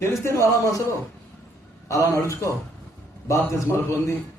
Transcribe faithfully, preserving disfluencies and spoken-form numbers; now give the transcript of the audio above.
తెలిస్తే నువ్వు అలా మసలు, అలా నడుచుకో. బాప్తిస్మాలు పొంది.